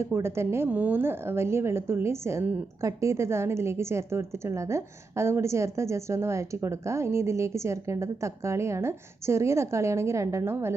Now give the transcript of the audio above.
കൂടെ തന്നെ 3 വലിയ വെളുത്തുള്ളി കട്ട് ചെയ്തതാണ് ഇതിലേക്ക് ചേർത്ത് കൊടുത്തിട്ടുള്ളത്. അതും കൂടി ചേർത്ത് ജസ്റ്റ് ഒന്ന് വഴറ്റി കൊടുക്കുക. ഇനി ഇതിലേക്ക് ചേർക്കേണ്ടത് തക്കാളിയാണ്. ചെറിയ തക്കാളിയാണെങ്കിൽ രണ്ടെണ്ണം,